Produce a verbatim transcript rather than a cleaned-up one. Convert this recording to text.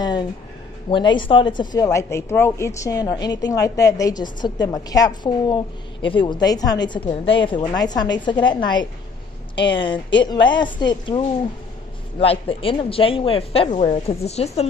And when they started to feel like they throat itching or anything like that, they just took them a capful. If it was daytime, they took it in the day. If it was nighttime, they took it at night. And it lasted through like the end of January, February, because it's just a